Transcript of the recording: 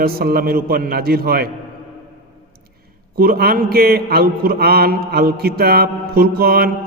সাল্লামের উপর নাজিল হয়। কুরআনকে আল কুরআন, আল কিতাব, ফুরকান,